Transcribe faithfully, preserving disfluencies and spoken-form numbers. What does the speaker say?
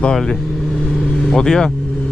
Далі. От я.